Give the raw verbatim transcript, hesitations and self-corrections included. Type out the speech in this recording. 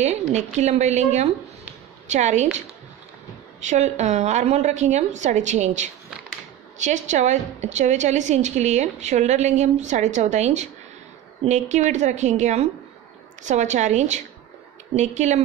नेक की लंबाई लेंगे हम चार इंच, शोल आर्मोल रखेंगे हम साढ़े छः इंच। चेस्ट चवा चौवालीस इंच के लिए शोल्डर लेंगे हम साढ़े चौदह इंच। नेक की विड्थ रखेंगे हम सवा चार इंच। नेक की लंबाई।